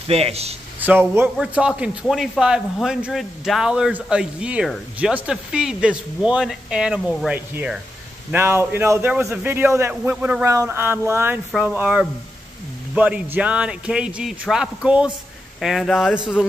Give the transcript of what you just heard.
Fish. So we're talking $2,500 a year just to feed this one animal right here. Now, you know, there was a video that went around online from our buddy John at KG Tropicals, and this was a